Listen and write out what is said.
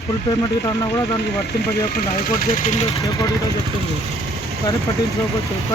Full payment గిట్ట అన్నా కూడా దానికి వర్తింపజేయకుండా హైకోర్టు చెప్పింది, స్టే కోర్టు కూడా చెప్పింది, కానీ పట్టించుకోకపోతే.